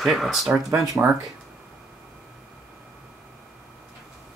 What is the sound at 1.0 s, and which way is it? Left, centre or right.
Speech, right.